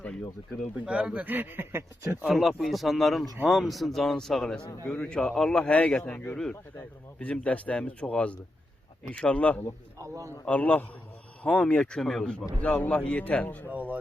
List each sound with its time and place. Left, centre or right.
0.9 s a man's voice: centre; by 1.8 s right
2.3 s a man's voice: centre
10.0 s a man's voice: right
10.4 s a man's voice: centre
13.7 s a man's voice: right